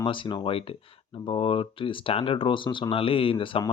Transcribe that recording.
Snow white. நம்ம standard ரோஸ்ன்னு சொன்னாலே இந்த சம்மர்.